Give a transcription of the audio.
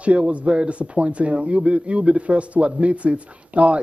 Year was very disappointing. Yeah. You'll be the first to admit it.